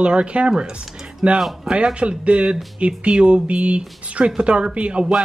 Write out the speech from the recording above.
cameras. Now, I actually did a POV street photography a while